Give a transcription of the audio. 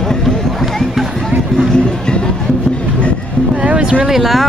That was really loud.